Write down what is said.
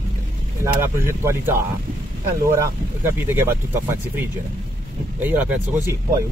la progettualità, allora capite che va tutto a farsi friggere. E io la penso così. Poi.